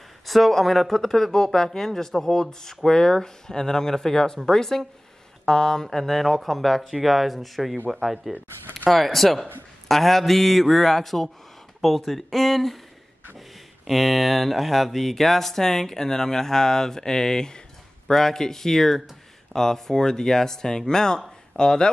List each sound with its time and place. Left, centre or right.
0.3 s speech: centre
5.9 s a man's voice: centre
13.8 s speech: centre